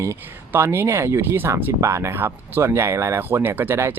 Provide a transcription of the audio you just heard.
ตอนนี้เนี่ยอยู่ที่ 30 บาทนะครับ ส่วนใหญ่หลายๆคนเนี่ยก็จะได้